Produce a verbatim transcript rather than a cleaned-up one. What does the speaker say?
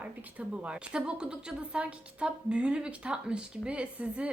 Bir kitabı var. Kitabı okudukça da sanki kitap büyülü bir kitapmış gibi sizi